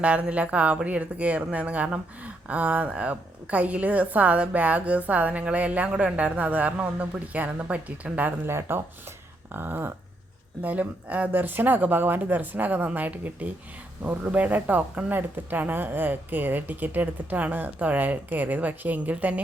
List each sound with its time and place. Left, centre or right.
0.0 s speech: centre
8.4 s a sound: right
10.6 s speech: right